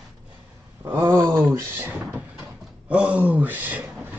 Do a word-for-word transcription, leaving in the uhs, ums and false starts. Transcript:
Oh, sh- oh, sh-